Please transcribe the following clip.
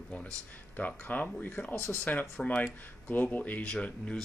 Bonus.com, where you can also sign up for my Global Asia